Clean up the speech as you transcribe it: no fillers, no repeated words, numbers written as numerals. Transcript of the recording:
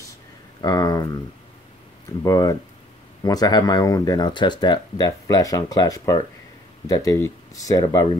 But once I have my own, then I'll test that flash on clash part that they said about.